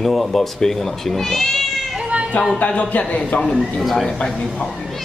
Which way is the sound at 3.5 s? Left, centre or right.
Centre.